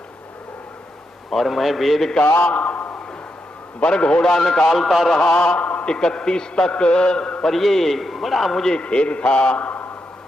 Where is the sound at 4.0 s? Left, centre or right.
Left.